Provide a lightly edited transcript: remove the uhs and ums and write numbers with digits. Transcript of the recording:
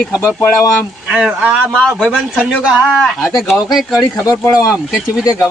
ખબર પડે આમ. આ મારો ભાઈબંધ સંજોગ હા. હા, તે ગવ કઈ કડી ખબર પડે આમ કે ચેવી રીતે.